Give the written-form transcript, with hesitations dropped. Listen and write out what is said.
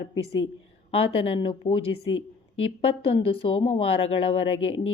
ಅರ್ಪಿಸಿ ಆತನನ್ನು ಪೂಜಿಸಿ. 21 ಸೋಮವಾರಗಳವರೆಗೆ.